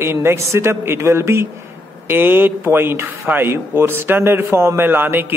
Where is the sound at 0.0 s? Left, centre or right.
Right.